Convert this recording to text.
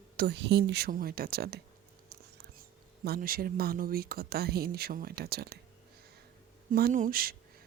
সময়টা চলে, মানুষের মানবিকতাহীন সময়টা চলে। মানুষ।